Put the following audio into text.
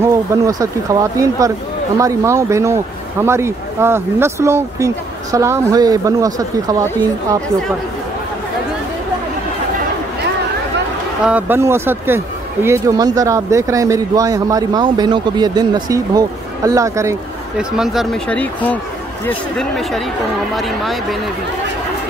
हो बनु असद की ख़वातीन पर, हमारी माओ बहनों, हमारी नस्लों की सलाम हुए बनु असद की ख़वातीन आपके ऊपर। बनु असद के ये जो मंज़र आप देख रहे हैं, मेरी दुआएं हमारी माओ बहनों को भी ये दिन नसीब हो, अल्लाह करे इस मंज़र में शरीक हों, ये इस दिन में शरीक हों हमारी माएँ बहनें भी।